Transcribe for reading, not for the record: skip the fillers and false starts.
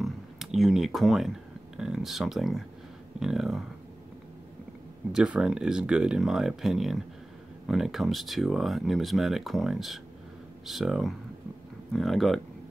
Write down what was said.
unique coin, and something, you know, different is good in my opinion when it comes to numismatic coins. So, you know, I got